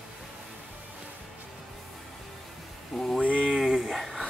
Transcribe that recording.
Wee.